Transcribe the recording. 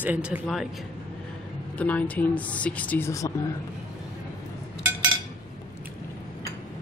Entered like the 1960s or something.